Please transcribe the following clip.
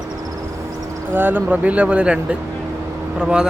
ഏതായാലും റബീഉൽ അവ്വൽ 2 പ്രഭാത.